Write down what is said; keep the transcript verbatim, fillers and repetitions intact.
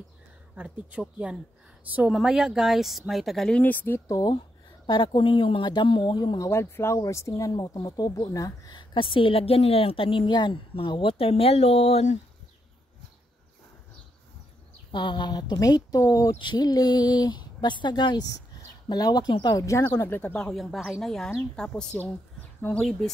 Artichoke yan. So mamaya guys, may tagalinis dito para kunin yung mga damo, yung mga wildflowers. Tingnan mo, tumutubo na. Kasi lagyan nila ng tanim yan. Mga watermelon, uh, tomato, chili. Basta guys, malawak yung pa. Diyan ako nagtatrabaho, yung bahay na yan. Tapos yung nung Huwebes,